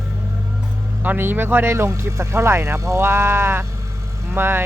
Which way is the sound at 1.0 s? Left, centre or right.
Right.